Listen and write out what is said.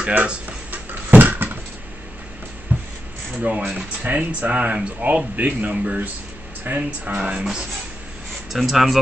Guys. We're going 10 times, all big numbers, 10 times. 10 times.